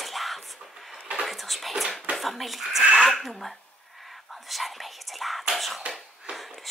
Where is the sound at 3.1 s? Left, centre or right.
Centre.